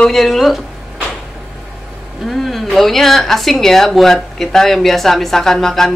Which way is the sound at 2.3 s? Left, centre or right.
Centre.